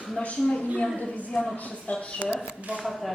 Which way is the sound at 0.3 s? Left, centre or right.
Centre.